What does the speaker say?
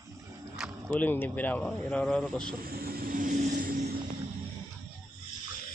Cooling దింపినాము, 20 రోజులకు వస్తుంది.